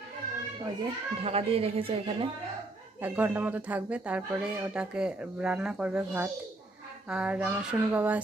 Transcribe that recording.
ওই যে ঢাকা দিয়ে রেখেছে, এখানে 1 ঘন্টা মতো থাকবে, তারপরে ওটাকে রান্না করবে ভাত। আর আমার সোনু বাবা।